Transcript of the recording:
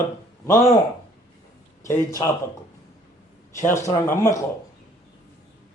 No, చేయి చాపకు, శాస్త్రం నమ్మకు.